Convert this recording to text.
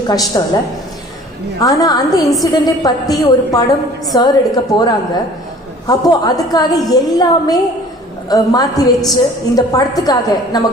கஷ்டம் இல்லை. ஆனா அந்த இன்சிடென்ட்டை பத்தி ஒரு படம் சார் எடுக்க போறாங்க. அப்போ அதுக்காக எல்லாமே மாத்தி வச்சு இந்த படத்துக்காக நம்ம.